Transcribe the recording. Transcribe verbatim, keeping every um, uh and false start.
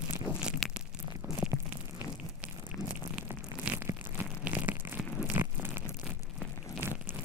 (no speech)